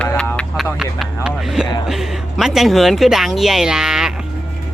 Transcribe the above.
แล้วเขาต้องเห็นหนาวให้มันงาม มันจังเหินคือดังเอี่ยละ